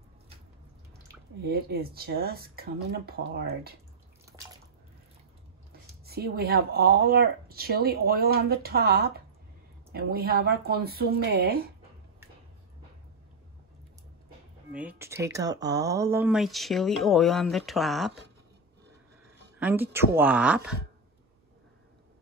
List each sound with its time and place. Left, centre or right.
1.4 s speech: right
5.7 s speech: right
14.7 s speech: centre
19.6 s speech: centre